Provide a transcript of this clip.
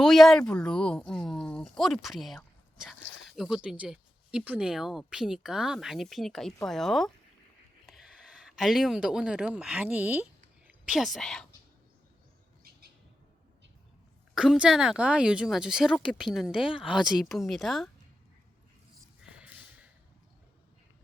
로얄 블루 꼬리풀이에요. 자, 요것도 이제 이쁘네요. 피니까 많이 피니까 이뻐요. 알리움도 오늘은 많이 피었어요. 금자나가 요즘 아주 새롭게 피는데 아주 이쁩니다.